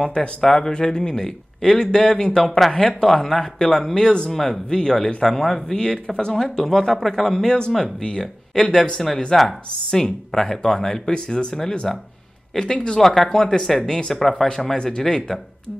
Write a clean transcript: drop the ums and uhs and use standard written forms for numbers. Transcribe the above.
Contestável, já eliminei. Ele deve, então, para retornar pela mesma via, olha, ele está numa via, ele quer fazer um retorno, voltar por aquela mesma via. Ele deve sinalizar? Sim, para retornar ele precisa sinalizar. Ele tem que deslocar com antecedência para a faixa mais à direita?